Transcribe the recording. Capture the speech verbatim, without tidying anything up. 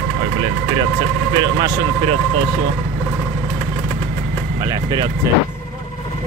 Ой, блин, вперед, вперед, машину вперед тащил. Бля, вперед тянет.